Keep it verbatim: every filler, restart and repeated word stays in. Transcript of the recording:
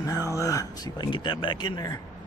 Now, uh, see if I can get that back in there.